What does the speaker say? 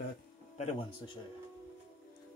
Better ones to show you.